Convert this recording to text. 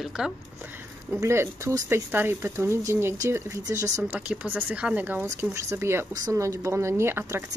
W ogóle tu z tej starej petunii gdzieniegdzie widzę, że są takie pozasychane gałązki, muszę sobie je usunąć, bo one nieatrakcyjne.